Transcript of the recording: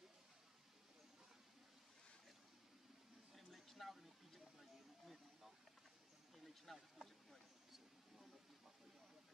ព្រាមលេខឆ្នោតនេះ273មាននេះលេខឆ្នោត273។